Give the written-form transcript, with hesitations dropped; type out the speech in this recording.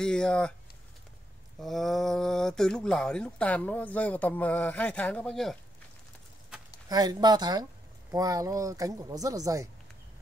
Thì từ lúc lở đến lúc tàn nó rơi vào tầm 2 tháng các bác nhá, 2 đến 3 tháng. Hoa nó cánh của nó rất là dày.